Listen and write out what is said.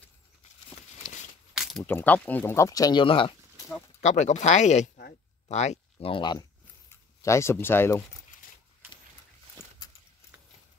Trồng cốc xen vô nữa hả? Cốc này cốc Thái vậy? Thái, ngon lành. Trái sùm xê luôn.